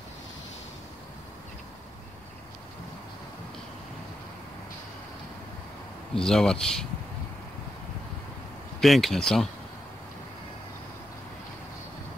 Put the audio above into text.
Zobacz. Piękne, co?